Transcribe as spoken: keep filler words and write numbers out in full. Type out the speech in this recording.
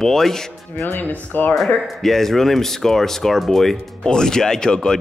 Boy. His real name is Scar. Yeah, his real name is Scar, Scar Boy. Oh, yeah, that's a good